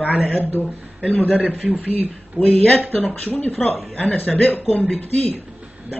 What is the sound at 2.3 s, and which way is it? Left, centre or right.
Speech, left.